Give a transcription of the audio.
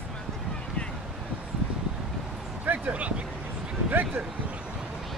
Victor! Victor!